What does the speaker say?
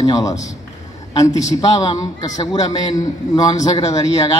Espanyoles. Anticipàvem que segurament no ens agradaria.